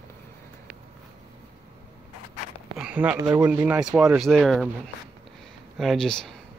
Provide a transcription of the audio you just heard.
Not that there wouldn't be nice waters there, but I just